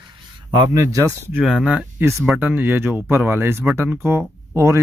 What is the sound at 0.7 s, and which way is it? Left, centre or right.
Speech, right.